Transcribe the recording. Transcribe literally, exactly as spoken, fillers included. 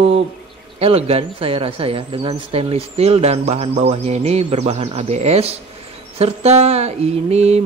Elegan saya rasa ya, dengan stainless steel dan bahan bawahnya ini berbahan A B S, serta ini.